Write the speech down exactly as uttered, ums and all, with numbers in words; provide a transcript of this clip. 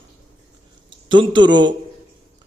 ತುಂತುರು.